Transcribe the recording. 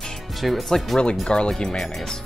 Too. It's like really garlicky mayonnaise.